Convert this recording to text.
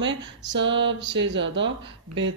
में सबसे ज़्यादा।